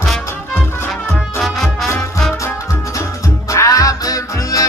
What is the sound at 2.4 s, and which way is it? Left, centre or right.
Music, left.